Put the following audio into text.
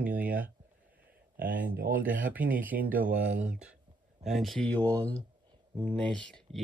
New Year and all the happiness in the world, and see you all next year.